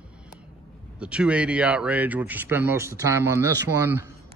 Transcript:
The 280 Outrage, which will spend most of the time on this one.